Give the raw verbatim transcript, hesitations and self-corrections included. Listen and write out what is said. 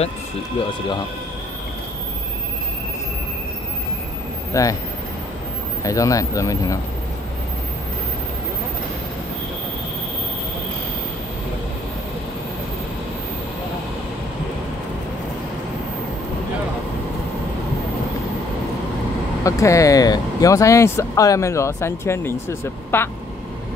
十月二十六号，在台中站人没停啊。OK，幺三一四二两面左三千零四十八。